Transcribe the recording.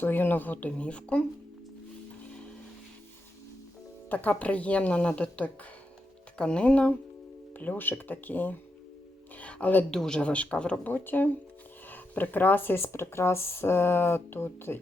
Свою нову домівку. Така приємна на дотик тканина, плюшик такий, але дуже важка в роботі. Прикраси з прикрас тут.